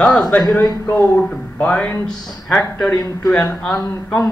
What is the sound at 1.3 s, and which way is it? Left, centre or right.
Speech, centre.